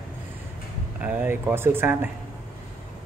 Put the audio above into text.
Đấy, có xước sát này.